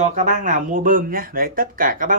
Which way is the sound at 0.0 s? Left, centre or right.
Right.